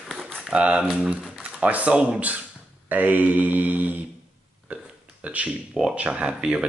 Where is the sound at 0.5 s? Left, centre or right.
Right.